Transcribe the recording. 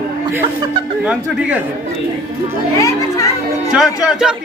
মাংস ঠিক আছে। চ চ চ।